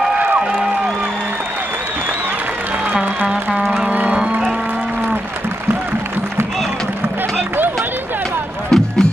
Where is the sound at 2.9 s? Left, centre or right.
Right.